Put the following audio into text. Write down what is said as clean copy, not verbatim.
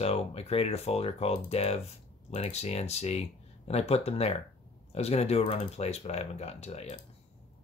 So I created a folder called dev LinuxCNC, and I put them there. I was going to do a run in place, but I haven't gotten to that yet.